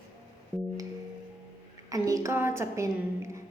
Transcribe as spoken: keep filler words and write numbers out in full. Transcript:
อันนี้ก็จะเป็น